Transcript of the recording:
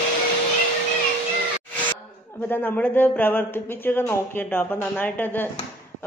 അപ്പോൾ ഇതാ നമ്മളിത് പ്രവർത്തിപ്പിച്ചൊക്കെ നോക്കിയിട്ടോ. അപ്പോൾ നന്നായിട്ടത്.